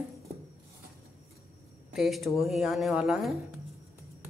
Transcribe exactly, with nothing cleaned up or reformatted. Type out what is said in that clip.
Test वही आने वाला है।